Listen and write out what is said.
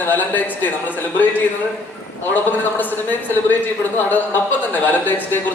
Valentine's day നമ്മൾ celebrate ചെയ്യുന്നത്, അതോടൊപ്പം തന്നെ നമ്മുടെ സിനിമയും സെലിബ്രേറ്റ് ചെയ്യപ്പെടുന്നു. അതോടൊപ്പം തന്നെ വാലന്റൈൻസ് ഡേ.